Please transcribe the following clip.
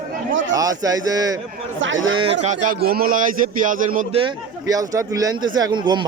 আচ্ছা, এই যে কাকা গমও লাগাইছে পেঁয়াজের মধ্যে, পেঁয়াজটা তুলে আনতেছে এখন গম।